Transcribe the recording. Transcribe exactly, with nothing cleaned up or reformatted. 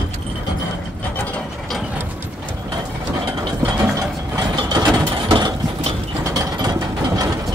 (no speech)